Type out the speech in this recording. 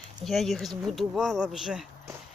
Я їх збудувала вже.